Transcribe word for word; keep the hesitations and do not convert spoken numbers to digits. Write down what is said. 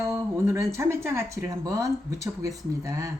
오늘은 참외장아찌를 한번 무쳐 보겠습니다.